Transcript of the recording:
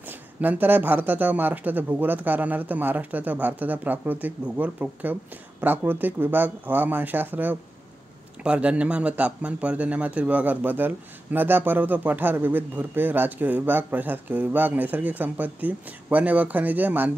नंतर आहे भारताचा व महाराष्ट्राच्या भूगोलात का राहणार, तर महाराष्ट्राचा भारताचा प्राकृतिक भूगोल, मुख्य प्राकृतिक विभाग, हवामानशास्त्र, पर्जन्यमान व तापमान, पर्जन्यमानातील विभागात बदल, नद्या, पर्वत, पठार, विविध भूरूपे, राजकीय विभाग, प्रशासकीय विभाग, नैसर्गिक संपत्ती, वने व खनिजे, मानवी.